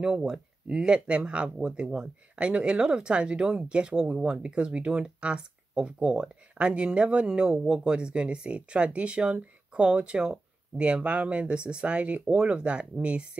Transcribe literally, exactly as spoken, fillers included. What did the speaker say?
Know what? Let them have what they want. I know a lot of times we don't get what we want because we don't ask of God. And you never know what God is going to say. Tradition, culture, the environment, the society, all of that may say.